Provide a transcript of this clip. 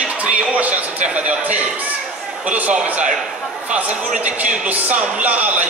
3 år sedan så träffade jag Tapes. Och då sa vi så här, fasen, vore det inte kul att samla alla